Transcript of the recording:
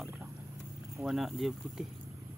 Warna dia putih.